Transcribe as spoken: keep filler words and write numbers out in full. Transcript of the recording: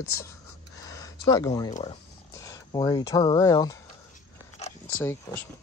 It's, it's not going anywhere. When you turn around, you can see, of course,